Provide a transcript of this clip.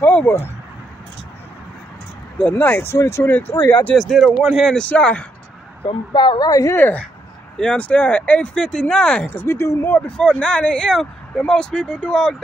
October the 9th, 2023. I just did a one-handed shot from about right here. You understand? At 8:59, because we do more before 9 a.m. than most people do all day.